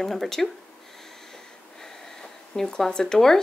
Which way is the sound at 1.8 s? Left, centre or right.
Centre.